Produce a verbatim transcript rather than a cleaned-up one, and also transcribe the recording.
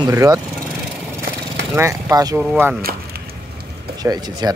Berot nek Pasuruan. Sik.